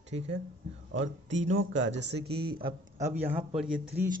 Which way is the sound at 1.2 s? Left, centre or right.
Right.